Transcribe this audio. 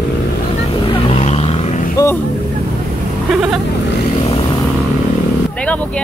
내가 보기엔.